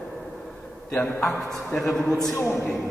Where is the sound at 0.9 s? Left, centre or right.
Centre.